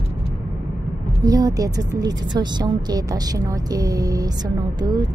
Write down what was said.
Yog tias li txhua txhua xyoo ces tam sim no ces snow twb.